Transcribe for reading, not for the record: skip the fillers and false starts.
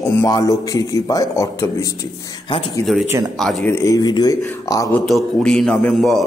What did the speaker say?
মা লক্ষ্মীর কৃপায় অর্থবৃষ্টি। হ্যাঁ, ঠিকই ধরেছেন। আজকের এই ভিডিওয়ে আগত 20 নভেম্বর।